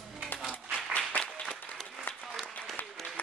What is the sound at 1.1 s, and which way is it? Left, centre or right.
Applause, left.